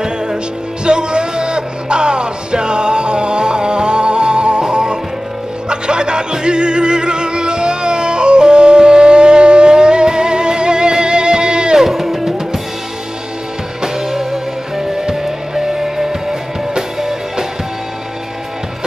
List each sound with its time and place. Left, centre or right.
0.8 s music: right
11.8 s music: centre
13.9 s music: centre